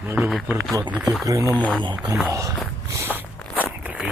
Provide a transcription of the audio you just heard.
Мої любі передплатники україномовного каналу. Такий.